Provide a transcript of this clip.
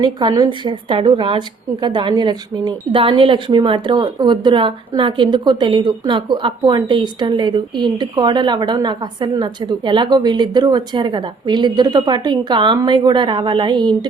Convince చేస్తాడు రాజ్ ఇంకా ధాన్యలక్ష్మిని. ధాన్యలక్ష్మి మాత్రం వద్దురా, నాకెందుకో తెలీదు, నాకు అప్పు అంటే ఇష్టం లేదు, ఈ ఇంటి కోడలు అవ్వడం నాకు అస్సలు నచ్చదు, ఎలాగో వీళ్ళిద్దరూ వచ్చారు కదా, వీళ్ళిద్దరితో పాటు ఇంకా ఆ అమ్మాయి కూడా రావాలా ఈ ఇంటి